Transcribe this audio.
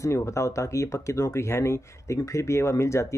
नहीं पता होता कि ये पक्की तो नौकरी है नहीं, लेकिन फिर भी एक बार मिल जाती।